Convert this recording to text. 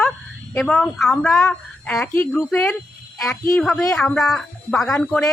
এবং আমরা একই গ্রুপের একইভাবে আমরা বাগান করে।